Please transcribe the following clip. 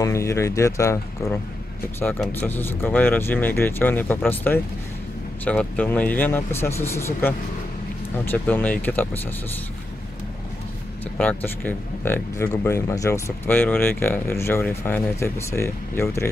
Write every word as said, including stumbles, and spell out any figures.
Yra įdėta, kur, taip sakant, susisuka vairas žymiai greičiau nei paprastai. Čia vat pilnai į vieną pusę susisuka, o čia pilnai į kitą pusę susisuka. Tai praktiškai beveik dvigubai mažiau sukt vairo reikia ir žiauriai fainai taip jisai jautriai.